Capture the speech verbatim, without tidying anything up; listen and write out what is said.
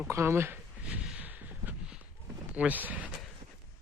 Руками. Ось.